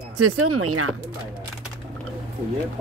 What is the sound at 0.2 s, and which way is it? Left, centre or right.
Speech, right.